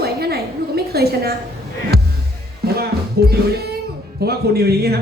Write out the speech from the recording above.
วยแค่ไหนหนูก็ไม่เคยชนะ เพราะว่าครูนิวอย่างนี้ครับ.